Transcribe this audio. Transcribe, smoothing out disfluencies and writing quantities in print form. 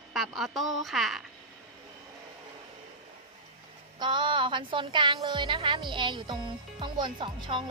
ปรับออโต้ค่ะ ก็คอนโซลกลางเลยนะคะ มีแอร์อยู่ตรงข้างบน 2 ช่อง